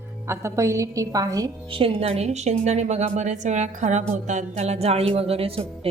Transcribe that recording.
आता पहिली टीप आहे शेंगदाणे. शेंगदाणे बघा बऱ्याच वेळा खराब होतात, त्याला जाळी वगैरे सुटते.